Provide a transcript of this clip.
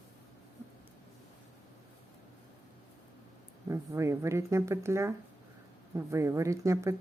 Виворітня петля, виворітня петля.